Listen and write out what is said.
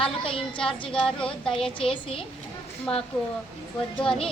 తాలూకా incharge గారు దయచేసి మాకు వద్దు అని.